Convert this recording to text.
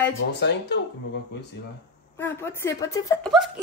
Vamos sair então, comer alguma coisa, sei lá. Ah, pode ser, pode ser. Eu posso...